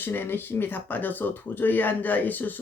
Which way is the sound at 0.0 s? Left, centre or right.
Left.